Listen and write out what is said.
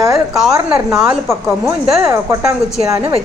Corner 4 பக்கமும் இந்த கொட்டாங்குச்சியை நான்.